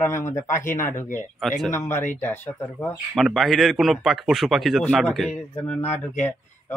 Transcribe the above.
ফার্মের মধ্যে পাখি না ঢুকে, এক নাম্বার এইটা সতর্ক। মানে বাহিরের কোনো পশু পাখি যাতে না ঢুকে, যেন না ঢুকে।